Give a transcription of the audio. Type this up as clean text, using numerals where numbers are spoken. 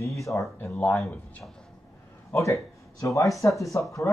These are in line with each other. Okay, so if I set this up correctly,